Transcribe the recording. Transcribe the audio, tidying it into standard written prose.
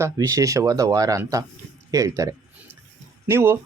ವಿಶೇಷವಾದ ವಾರ ಅಂತ ಹೇಳ್ತಾರೆ. ನೀವು.